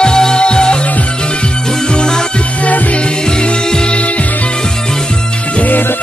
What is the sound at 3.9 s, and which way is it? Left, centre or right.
Music, left.